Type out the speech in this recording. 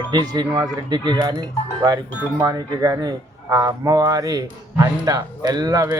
రెడ్డి శ్రీనివాసరెడ్డికి కానీ వారి కుటుంబానికి కానీ ఆ అమ్మవారి అండ ఎల్ల.